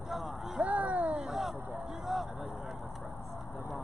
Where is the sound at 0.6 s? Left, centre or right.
Right.